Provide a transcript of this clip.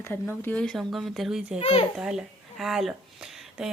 નવરી હોય છે, હું ગમે ત્યારે હુઈ જાય ઘરે તો. હાલો હાલો. તો.